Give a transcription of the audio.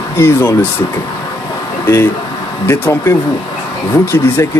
Ils ont le secret. Et détrompez-vous. Vous qui disiez que